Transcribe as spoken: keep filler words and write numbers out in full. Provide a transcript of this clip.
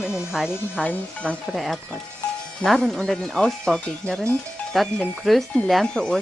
In den heiligen Hallen des Frankfurter Airports. Narren unter den Ausbaugegnerinnen statten dem größten Lärmverursacher.